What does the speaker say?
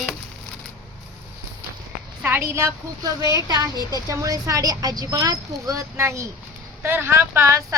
साडीला खूप वेट आहे, त्याच्यामुळे साडी अजिबात फुगत नाही. तर हा पहा.